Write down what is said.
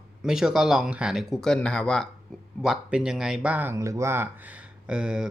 ไม่เชื่อก็ลองหาใน Google นะครับว่า วัดเป็นยังไงบ้างหรือว่า